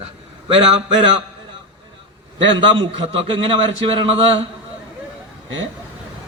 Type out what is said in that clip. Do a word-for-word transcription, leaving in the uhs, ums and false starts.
വരാം വരാം. ഇതെന്താ മുഖത്തൊക്കെ ഇങ്ങനെ വരച്ചു വരണത്? ഏ?